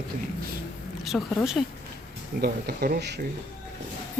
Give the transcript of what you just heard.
Що, хороший? Да, это хороший.